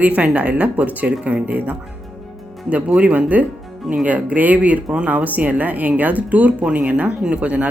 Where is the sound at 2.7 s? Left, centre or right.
Right.